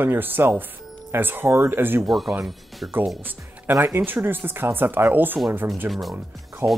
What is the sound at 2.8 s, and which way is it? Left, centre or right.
Speech, right.